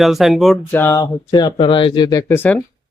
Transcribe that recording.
Signboard যা হচ্ছে আপনারা এই যে দেখতেছেন।